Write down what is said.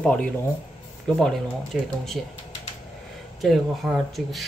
保丽龙，有保丽龙这个东西，这个话这个是。